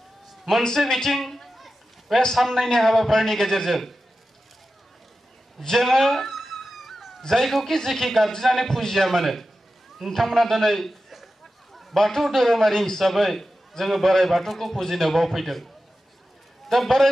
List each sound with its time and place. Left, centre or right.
0.7 s a man's voice: centre
1.1 s a sound: centre
2.3 s a man's voice: centre
5.6 s a man's voice: centre
5.9 s a sound: centre
7.2 s a man's voice: centre
11.7 s a sound: centre
12.2 s a man's voice: centre
13.0 s a man's voice: centre
16.6 s a man's voice: centre